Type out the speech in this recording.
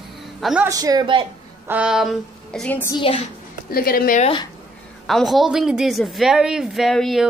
I'm not sure, but as you can see, look at the mirror. I'm holding this very, very